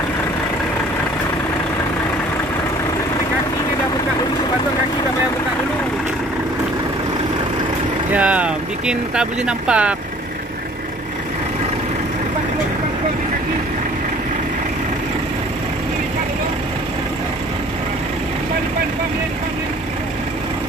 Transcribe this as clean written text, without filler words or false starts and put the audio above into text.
Kaki ni dah buka dulu, patut kaki tak payah buka dulu. Ya, bikin tak boleh nampak. Depan dulu, depan dulu, ni kaki. Ni lipat dulu. Depan, depan, depan ni, depan ni.